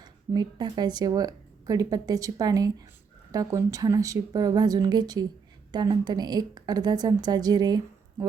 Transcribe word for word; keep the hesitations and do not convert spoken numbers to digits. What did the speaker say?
मीठ टाकायचे व कढीपत्त्याची पाने टाकून छान अशी प भाजून घ्यायची. त्यानंतर एक अर्धा चमचा जिरे व.